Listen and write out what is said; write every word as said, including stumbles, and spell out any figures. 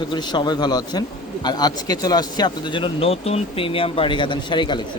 আশা করি সবাই ভালো আছেন। আর আজকে চলে আসছি আপনাদের জন্য নতুন প্রিমিয়াম পাড়ি কাতান শাড়ি কালেকশন।